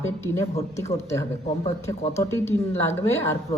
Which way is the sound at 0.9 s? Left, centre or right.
Centre.